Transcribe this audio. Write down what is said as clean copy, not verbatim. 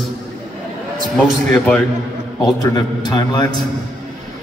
It's mostly about alternate timelines.